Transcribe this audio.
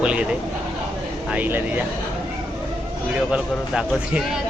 घेते आईला तिच्या व्हिडिओ कॉल करून दाखवते.